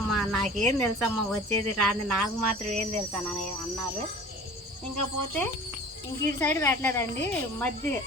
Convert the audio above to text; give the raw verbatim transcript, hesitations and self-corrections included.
అమ్మా నాకేం తెలుసమ్మా వచ్చేది రాంది, నాకు మాత్రం ఏం తెలుసా అని అన్నారు. ఇంకా పోతే ఇంక ఇటు సైడ్ పెట్టలేదండి, మధ్య.